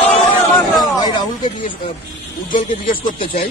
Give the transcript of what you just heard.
এবং ভাই রাহুলকে জিজ্ঞেস, উজ্জ্বলকে জিজ্ঞেস করতে চাই।